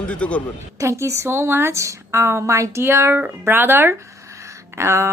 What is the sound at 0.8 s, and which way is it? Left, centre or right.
A woman's voice, right.